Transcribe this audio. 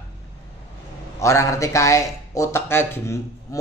Ora ngerti kae uteke.